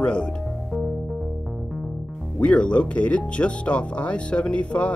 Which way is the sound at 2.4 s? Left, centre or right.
Left.